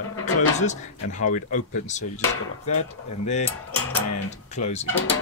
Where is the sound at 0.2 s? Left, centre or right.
Centre.